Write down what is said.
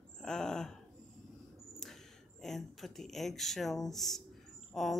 And put the eggshells all